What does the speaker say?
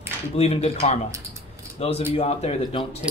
We believe in good karma. Those of you out there that don't tip